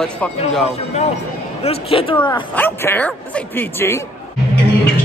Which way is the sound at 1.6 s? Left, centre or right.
Centre.